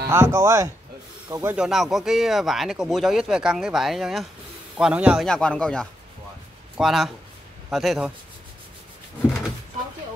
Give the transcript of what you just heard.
À cậu ơi, cậu có chỗ nào có cái vải này cậu bù cho ít về căng cái vải này cho nhá. Còn không nhờ, ở nhà còn không cậu nhỉ? Còn hả? À thế thôi. 6 triệu.